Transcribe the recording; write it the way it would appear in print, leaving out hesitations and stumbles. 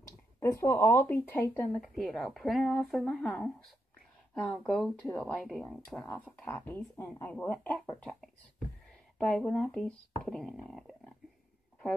This will all be typed on the computer. I'll print it off in my house. I'll go to the library and print off copies, and I will advertise. But I will not be putting an ad in them.